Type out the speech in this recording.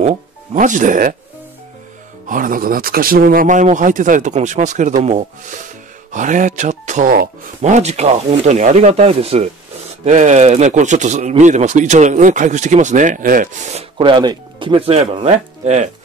マジで？あれ、なんか懐かしの名前も入ってたりとかもしますけれども。あれ、ちょっと、マジか、本当にありがたいです。ね、これちょっと見えてますけど、一応ね、開封してきますね。これはね、鬼滅の刃のね、